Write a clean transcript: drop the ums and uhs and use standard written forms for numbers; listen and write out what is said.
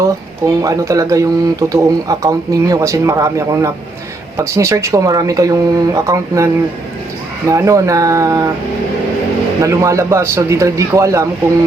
Kung ano talaga yung totoong account ninyo kasi marami akong pag sinesearch ko, marami kayong account na lumalabas. So di ko alam kung